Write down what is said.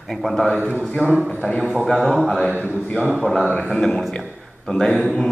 En cuanto a la distribución, estaría enfocado a la distribución por la región de Murcia, donde hay un